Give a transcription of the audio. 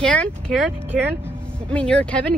Karen, Karen, Karen. I mean, you're Kevin.